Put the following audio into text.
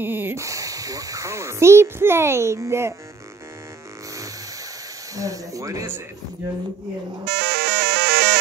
What color? Seaplane. What is it? Yo no entiendo.